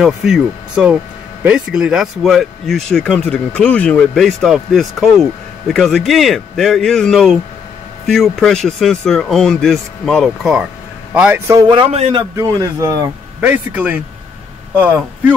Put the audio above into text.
Fuel. So basically that's what you should come to the conclusion with based off this code, because again, there is no fuel pressure sensor on this model car. All right, so what I'm gonna end up doing is basically fuel.